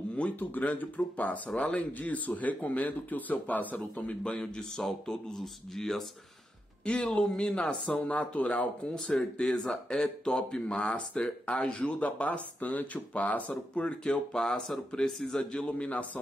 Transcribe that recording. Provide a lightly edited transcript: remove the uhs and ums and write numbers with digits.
Muito grande para o pássaro. Além disso, recomendo que o seu pássaro tome banho de sol todos os dias. Iluminação natural com certeza é top master, ajuda bastante o pássaro, porque o pássaro precisa de iluminação.